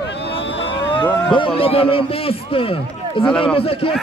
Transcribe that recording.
Bomba polvon bosdi. Izidan bo'lsa.